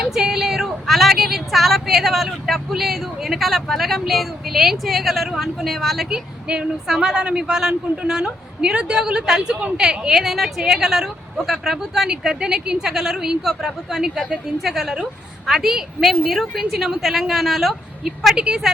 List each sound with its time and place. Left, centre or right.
0.0 s speech: centre
6.1 s speech: centre
18.3 s speech: centre